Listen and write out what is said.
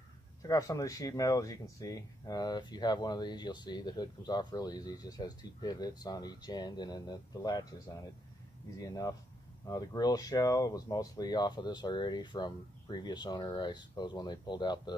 Took off some of the sheet metal, as you can see. If you have one of these, you'll see the hood comes off real easy. It just has two pivots on each end and then the latches on it. Easy enough. The grill shell was mostly off of this already from previous owner, I suppose, when they pulled out